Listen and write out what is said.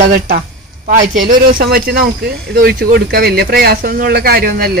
കേട്ടാ. അപ്പൊ ആഴ്ചയിൽ ഒരു ദിവസം വെച്ച് നമുക്ക് ഇത് ഒഴിച്ചു കൊടുക്കുക, വലിയ പ്രയാസമൊന്നുമുള്ള കാര്യമൊന്നുമല്ല.